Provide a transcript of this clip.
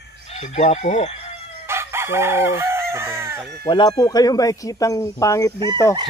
So, gwapo ho. So, wala po kayong makikitang pangit dito.